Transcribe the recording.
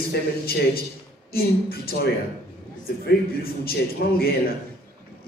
Family Church in Pretoria. It's a very beautiful church. Mawungena.